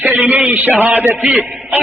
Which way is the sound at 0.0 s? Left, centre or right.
Right.